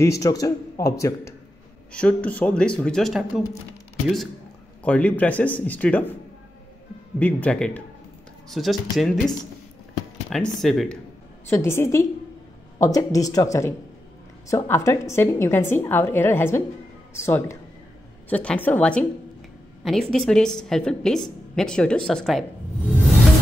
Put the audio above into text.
Destructure object. So to solve this, we just have to use curly braces instead of big bracket. So just change this and save it. So this is the object destructuring. So after saving, you can see our error has been solved. So thanks for watching, and if this video is helpful, please make sure to subscribe.